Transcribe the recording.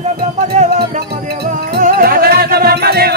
Brahmadeva Brahmadeva. Brahmadeva.